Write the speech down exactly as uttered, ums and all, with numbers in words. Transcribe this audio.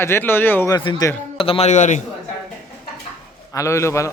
જેટલો છે ઓગણસિત્તેર. તમારી વારી. હાલો, હેલો, હાલો.